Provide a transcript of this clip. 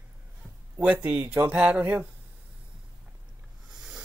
With the drum pad on here.